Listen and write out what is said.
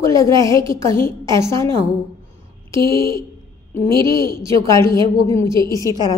को लग रहा है कि कहीं ऐसा ना हो कि मेरी जो गाड़ी है वो भी मुझे इसी तरह।